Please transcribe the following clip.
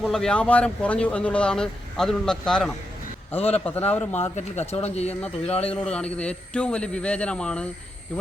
ഉള്ള വ്യാപാരം കുറഞ്ഞു എന്നുള്ളതാണ് അതിനുള്ള കാരണം. അതുപോലെ പത്തനാപുരം മാർക്കറ്റിൽ കച്ചവടം ചെയ്യുന്ന തൊഴിലാളികളോട് കാണിക്കുന്ന ഏറ്റവും വലിയ വിവേചനമാണ്.